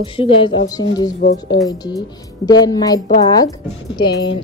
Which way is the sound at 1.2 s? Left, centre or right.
Left.